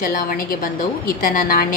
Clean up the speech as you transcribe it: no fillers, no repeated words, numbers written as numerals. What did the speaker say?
ಚಲಾವಣೆಗೆ ಬಂದವು. ಈತನ ನಾಣ್ಯ.